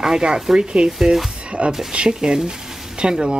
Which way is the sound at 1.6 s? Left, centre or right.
Right.